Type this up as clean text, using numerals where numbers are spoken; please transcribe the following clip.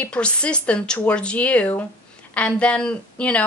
Persistent towards you, and then,